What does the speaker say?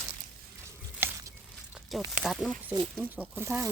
เจ้าตัดนำเส้นนำซอกหนทาง